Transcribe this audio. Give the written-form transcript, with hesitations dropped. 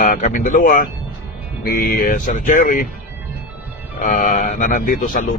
Kaming dalawa ni Sir Jerry na nandito sa loob.